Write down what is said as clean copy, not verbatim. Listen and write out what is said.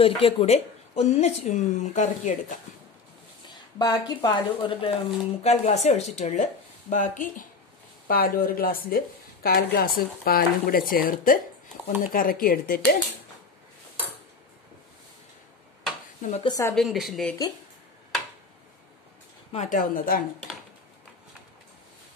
ഒരിക്കൽ കൂടെ ഒന്ന് കറക്കിയെടുക്കാം. ബാക്കി പാല് ഒരു മുക്കാൽ ഗ്ലാസ്സേ ഒഴിച്ചിട്ടുള്ളൂ. ബാക്കി പാൽ ഒരു ഗ്ലാസ്സിൽ കാൽ ഗ്ലാസ് പാലും കൂടെ ചേർത്ത് ഒന്ന് കറക്കിയെടുത്തിട്ട് നമുക്ക് സർവിങ് ഡിഷിലേക്ക് മാറ്റാവുന്നതാണ്.